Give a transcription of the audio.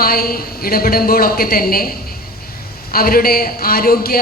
ഇടപെടുമ്പോഴൊക്കെ തന്നെ അവരുടെ ആരോഗ്യ.